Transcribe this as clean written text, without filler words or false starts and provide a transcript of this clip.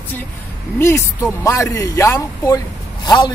Місто Маріямполь, Галичина.